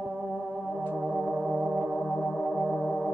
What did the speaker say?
(no speech)